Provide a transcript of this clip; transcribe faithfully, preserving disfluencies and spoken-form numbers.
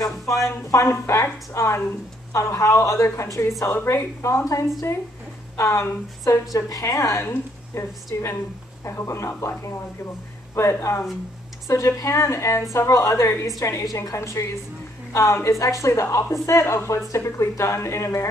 A fun, fun fact on, on how other countries celebrate Valentine's Day. Um, so Japan, if Stephen, I hope I'm not blocking a lot of people, but um, so Japan and several other Eastern Asian countries um, is actually the opposite of what's typically done in America.